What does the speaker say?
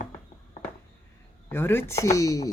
멸치.